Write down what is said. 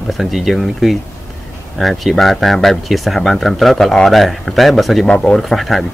បើសិនជាយើងនេះគឺអាចព្យាបាលតាមបែបវិទ្យាសាស្ត្របានត្រឹមត្រូវក៏ល្អដែរ ប៉ុន្តែបើសិនជាបងប្អូនខ្វះថវិ